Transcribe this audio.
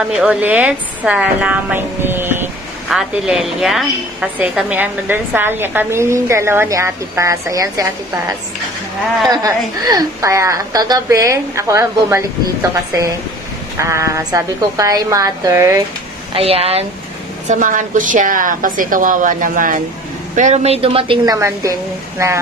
Kami ulit sa lamay ni Ate Lelia kasi kami ang nandun sa kami yung dalawa ni Ate Paz. Ayan si Ate Paz. Hi! Kaya kagabi, ako ang bumalik dito kasi sabi ko kay Mother, ayan, samahan ko siya kasi kawawa naman. Pero may dumating naman din na.